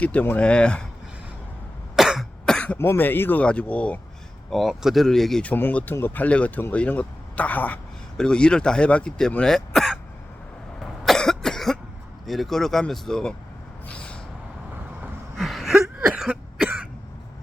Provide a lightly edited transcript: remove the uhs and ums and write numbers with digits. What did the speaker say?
때문에 몸에 익어 가지고 그대로 얘기 조문 같은 거, 판례 같은 거 이런 거 다, 그리고 일을 다 해봤기 때문에 이렇게 걸어가면서도.